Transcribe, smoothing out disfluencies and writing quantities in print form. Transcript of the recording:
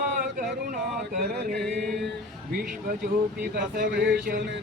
ಕರುಣಾಕರನೇ, Vishwajyothi ಬಸವೇಶನೇ.